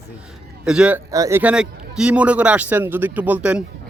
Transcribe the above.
এই যে এখানে কি মনে করে আসছেন যদি একটু বলতেন।